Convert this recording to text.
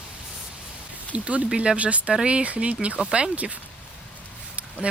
І тут біля вже старих літніх опеньків. Вони